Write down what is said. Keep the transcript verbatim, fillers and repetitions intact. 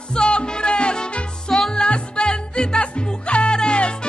Hombres son las benditas mujeres.